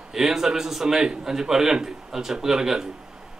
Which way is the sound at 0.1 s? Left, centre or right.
Centre.